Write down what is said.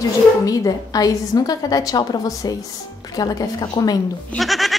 De comida, a Isis nunca quer dar tchau pra vocês, porque ela quer ficar comendo.